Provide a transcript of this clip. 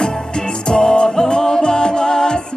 Сподобалась.